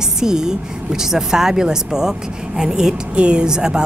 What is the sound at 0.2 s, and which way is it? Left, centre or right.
Speech, centre.